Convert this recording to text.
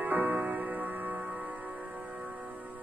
(no speech)